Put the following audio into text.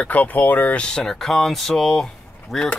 Cup holders, center console, rear